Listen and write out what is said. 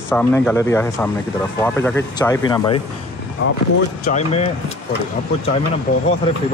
सामने गैलरिया है सामने की तरफ, वहाँ पे जाके चाय पीना भाई। आपको चाय में ना बहुत सारे फ्लेवर।